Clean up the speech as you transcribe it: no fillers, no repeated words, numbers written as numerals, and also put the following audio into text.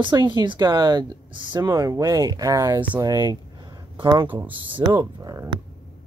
Looks like he's got similar weight as like Conkel Silver.